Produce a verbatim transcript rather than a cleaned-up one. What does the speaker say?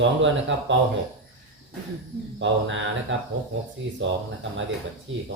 สองด้วยนะครับ เป่าหก เป่านานะครับหกหกสี่สองนะครับหมายเลขบัญชีของ